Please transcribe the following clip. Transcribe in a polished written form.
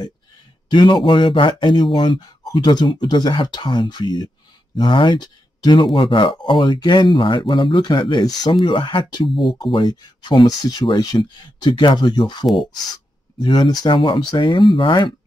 Do not worry about anyone who doesn't have time for you, right? Do not worry about it. Oh, again, right, when I'm looking at this, some of you had to walk away from a situation to gather your thoughts. You understand what I'm saying, right?